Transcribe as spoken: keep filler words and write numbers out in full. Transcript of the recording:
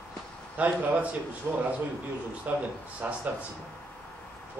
Taj pravac je u svom razvoju bio zaustavljen sastavcima.